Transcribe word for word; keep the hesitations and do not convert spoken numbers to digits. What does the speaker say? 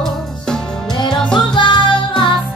Unieron sus almas.